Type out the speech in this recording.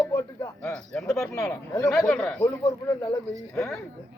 போட்டுக்கா. எந்த பருப்புனாலும் என்ன சொல்ற? கொழு பருப்புனா நல்லா மெய்.